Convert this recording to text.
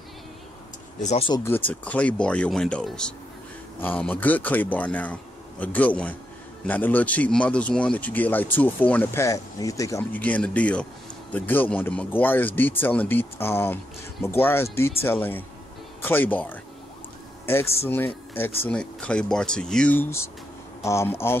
It's also good to clay bar your windows. A good clay bar now, a good one. Not the little cheap mother's one that you get like 2 or 4 in the pack and you think you're getting the deal. The good one, the Meguiar's Detailing clay bar. Excellent, excellent clay bar to use.